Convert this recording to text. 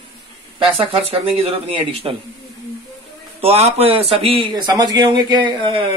पैसा खर्च करने की जरूरत नहीं है एडिशनल। तो आप सभी समझ गए होंगे कि।